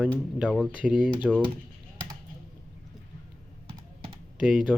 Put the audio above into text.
33 যোগ 23।